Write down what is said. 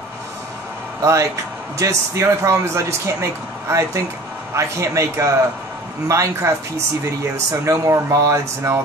Like, just the only problem is I just can't make, I think I can't make Minecraft PC videos, so no more mods and all.